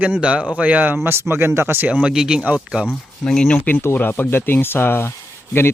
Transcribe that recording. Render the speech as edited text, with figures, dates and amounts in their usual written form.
Ganda o kaya mas maganda kasi ang magiging outcome ng inyong pintura pagdating sa ganito.